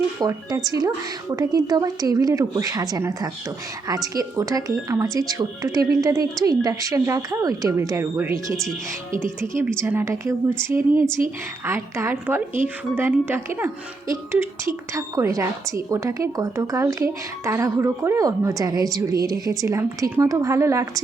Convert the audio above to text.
পটটা ছিল ওটা কিন্তু আমার টেবিলের উপর সাজানো থাকতো। আজকে ওটাকে আমার যে ছোট্ট টেবিলটা দেখছো ইন্ডাকশান রাখা, ওই টেবিলটার উপর রেখেছি। এদিক থেকে বিছানাটাকেও গুছিয়ে নিয়েছি। আর তারপর এই ফুলদানিটাকে না একটু ঠিকঠাক করে রাখছি। ওটাকে গতকালকে তাড়াহুড়ো করে অন্য জায়গায় ঝুলিয়ে রেখেছিলাম, ঠিকমতো ভালো লাগছে।